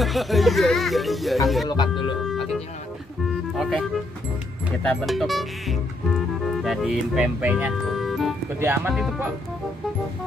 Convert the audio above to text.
Iya. Cut dulu, cut dulu. Oke, kita bentuk jadi pempeknya. Gede amat itu, Pak.